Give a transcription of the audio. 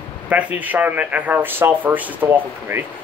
Becky, Charlotte, and herself versus the Welcome Committee.